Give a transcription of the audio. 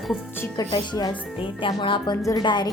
खूप चिकट अशी असते, त्यामुळं आपण जर डायरेक्ट.